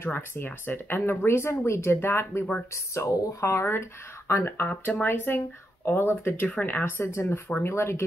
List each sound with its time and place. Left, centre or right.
0.0 s speech: left
2.7 s speech: left
4.3 s speech: left